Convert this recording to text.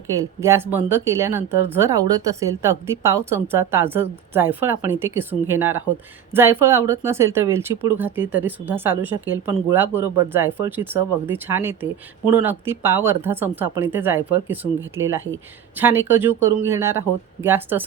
शकेल. गॅस बंद केल्यानंतर जर आवडत असेल तर अगदी पाव चमचा ताजं जायफळ आपण इथे किसून घेणार आहोत. जायफळ आवडत नसेल तर वेलची पूड घातली तरीसुद्धा चालू शकेल, पण गुळाबरोबर जायफळची चव अगदी छान येते, म्हणून अगदी पाव अर्धा चमचा आपण इथे जायफळ किसून घेतलेला आहे. छान एकजीव करून घेणार आहोत. गॅस.